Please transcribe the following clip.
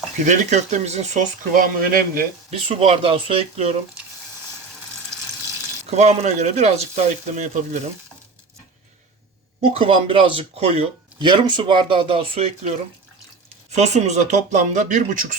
Pideli köftemizin sos kıvamı önemli. Bir su bardağı su ekliyorum. Kıvamına göre birazcık daha ekleme yapabilirim. Bu kıvam birazcık koyu. Yarım su bardağı daha su ekliyorum. Sosumuza toplamda 1,5